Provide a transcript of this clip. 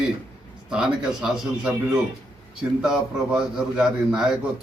స్థానిక శాసనసభ్యులు చింతా ప్రభాకర్ గారి నాయకత్వం.